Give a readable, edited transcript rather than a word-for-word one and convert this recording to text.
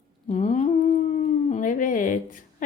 Evet.